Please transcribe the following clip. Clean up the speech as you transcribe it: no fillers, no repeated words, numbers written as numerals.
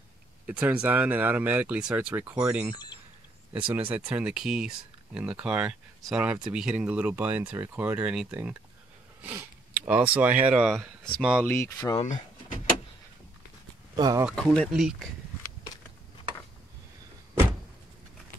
It turns on and automatically starts recording as soon as I turn the keys in the car, so I don't have to be hitting the little button to record or anything. Also, I had a small leak from a coolant leak.